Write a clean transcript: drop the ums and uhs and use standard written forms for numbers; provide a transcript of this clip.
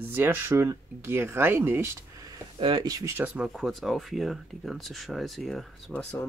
Sehr schön gereinigt. Ich wische das mal kurz auf hier, die ganze Scheiße hier, das Wasser.